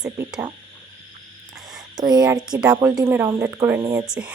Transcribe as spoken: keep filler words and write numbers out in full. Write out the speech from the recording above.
পিঠা। তো এই আর কি ডাবল ডিমের অমলেট করে নিয়েছি।